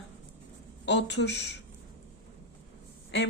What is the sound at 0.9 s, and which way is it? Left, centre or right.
Speech, left.